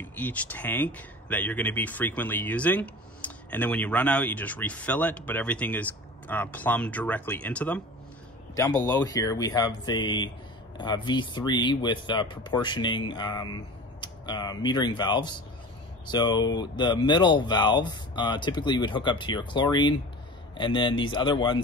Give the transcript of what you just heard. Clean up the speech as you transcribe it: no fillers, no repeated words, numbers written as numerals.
Each tank that you're going to be frequently using. And then when you run out, you just refill it, but everything is plumbed directly into them. Down below here, we have the V3 with proportioning metering valves. So the middle valve, typically you would hook up to your chlorine, and then these other ones